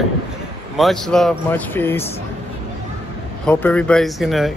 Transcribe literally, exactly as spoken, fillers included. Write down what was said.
Much love, much peace. Hope everybody's gonna